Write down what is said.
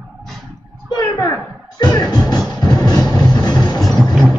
Spider-Man! Get it!